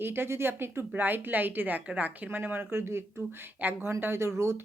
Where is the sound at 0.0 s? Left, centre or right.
Right.